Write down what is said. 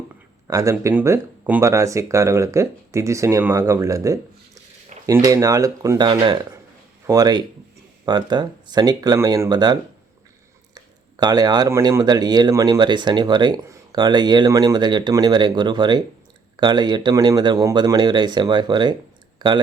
அதன் பின்பு கும்பராசிக்காரர்களுக்கு திதிசூன்யமாக உள்ளது. இன்றைய நாளுக்குண்டான ஹோரை பார்த்தா சனிக்கிழமை என்பதால் காலை 6 மணி முதல் 7 மணி வரை சனி ஹோரை, காலை 7 மணி முதல் 8 மணி வரை குரு ஹோரை, காலை 8 மணி முதல் 9 மணி வரை செவ்வாய் ஹோரை, காலை.